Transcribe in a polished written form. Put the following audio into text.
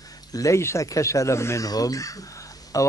ليس كسلا منهم أو.